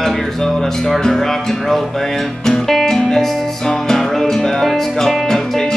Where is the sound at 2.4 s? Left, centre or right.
Centre.